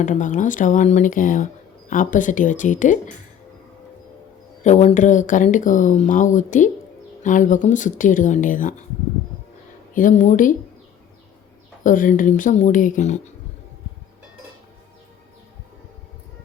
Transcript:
பண்ணுறேன் பார்க்கலாம். Stove on பண்ணி ஆப்ப சட்டி வச்சுக்கிட்டு 1.5 கரண்டிக்கு மாவு ஊற்றி 4 பக்கமும் சுற்றி எடுக்க வேண்டியது தான். இதை மூடி ஒரு 2 நிமிஷம் மூடி வைக்கணும்.